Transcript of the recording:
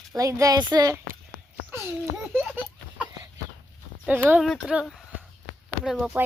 લઈ જાય છે. તો જો મિત્રો, આપણે બપા.